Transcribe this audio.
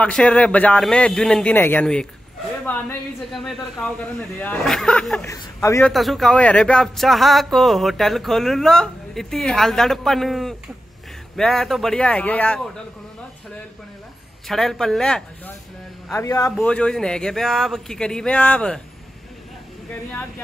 अक्सर बाजार में दुई नंदी है गया एक। ये बात नहीं, इस चक्कर में इधर काव करने दे यार। अब यो तसु काव है रे पे आप चाह को होटल खोल लो इतनी हलदड़पन मैं तो बढ़िया है गया यार। होटल खोलो ना छड़ेलपन ला छड़ेलपन ले। अब यो आप बोझ वोझ नहीं गए पे आप की करीब है आप।